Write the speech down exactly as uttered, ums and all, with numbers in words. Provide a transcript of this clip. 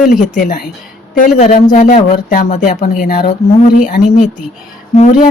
तेल घेतलेलं आहे. तेल गरम झाल्यावर त्यामध्ये आपण घेणार आहोत मोहरी आणि मेथी. मोहरी.